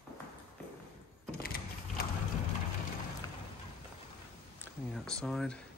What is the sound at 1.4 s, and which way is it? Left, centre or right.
Mechanisms, left.